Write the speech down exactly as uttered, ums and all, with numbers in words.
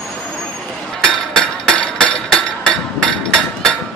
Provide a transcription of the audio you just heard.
(no speech)